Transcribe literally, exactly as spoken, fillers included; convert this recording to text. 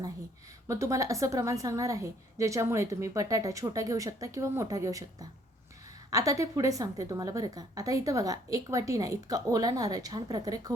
नाही. मग तुम्हाला असं प्रमाण सांगणार आहे ज्याच्यामुळे तुम्ही बटाटा छोटा घेऊ शकता किंवा मोठा घेऊ शकता. आता ते पुढे सांगते तुम्हाला बरं का. आता इथं बघा, एक वाटी ना इतका ओला नारळ छान प्रकारे खो.